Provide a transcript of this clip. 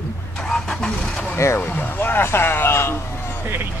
There we go. Wow.